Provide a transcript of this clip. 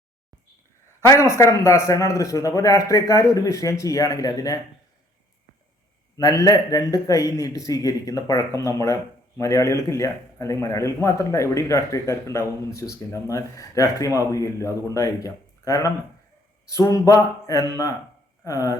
Hi നമസ്കാരം, ദാസനാണ് തൃശ്ശൂർ. അപ്പോൾ രാഷ്ട്രീയക്കാർ ഒരു വിഷയം ചെയ്യുകയാണെങ്കിൽ അതിനെ നല്ല രണ്ട് കൈ നീട്ടി സ്വീകരിക്കുന്ന പഴക്കം നമ്മുടെ മലയാളികൾക്കില്ല. അല്ലെങ്കിൽ മലയാളികൾക്ക് മാത്രമല്ല, എവിടെയും രാഷ്ട്രീയക്കാർക്ക് ഉണ്ടാവുമെന്ന് വിശ്വസിക്കുന്നില്ല. എന്നാൽ രാഷ്ട്രീയമാവുകയില്ല, അതുകൊണ്ടായിരിക്കാം. കാരണം സൂംബ എന്ന